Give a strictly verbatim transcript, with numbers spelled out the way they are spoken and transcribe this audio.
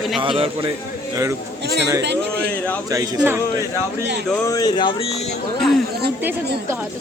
খাওয়া দাওয়ার পরে এবার বিছানায় চাইছে শরীরটা। ঘুরতে এসে ঘুরতে হয়।